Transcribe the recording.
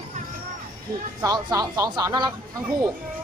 นี่สาวสาวสองสาวน่ารักทั้งคู่